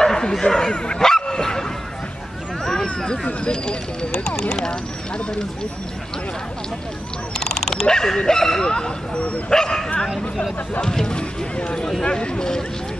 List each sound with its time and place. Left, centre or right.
0.0 s speech: centre
1.2 s dog: centre
2.6 s a sound: centre
3.4 s speech: left
7.3 s speech: centre